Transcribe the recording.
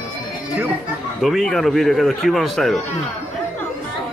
ドミニカのビールやけどキューバンスタイル。